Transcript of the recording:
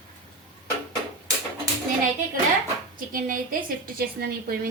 నేనైతే ఇక్కడ చికెన్ అయితే షిఫ్ట్ చేస్తున్నాను ఈ పొయ్యి.